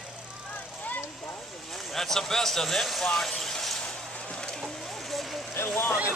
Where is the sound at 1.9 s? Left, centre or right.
Centre.